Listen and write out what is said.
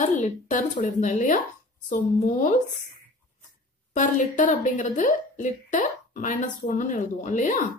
லிட்டர்னு சொல்லியிருந்தேன் இல்லையா? So moles per litre அப்படிங்கிறது லிட்டர் மைனஸ் ஒன்னு எழுதுவோம் இல்லையா?